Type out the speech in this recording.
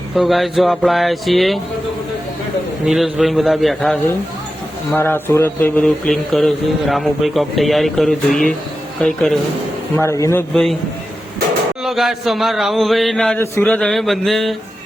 તો ગાઈસ, જો આપણે આવ્યા છીએ, નીલેશભાઈ બધા બેઠા છે. મારા સુરતભાઈ બધું ક્લીન કરે છે. રામુભાઈ કોક તૈયારી કરે, જોઈએ કઈ કરે છે. મારા વિનોદભાઈ. હેલો ગાઈસ, તો અમારા રામુભાઈ ના આજે સુરત અમે બંને.